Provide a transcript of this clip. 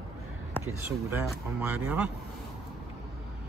Get sorted out one way or the other.